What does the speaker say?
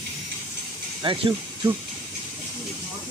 来，抽抽。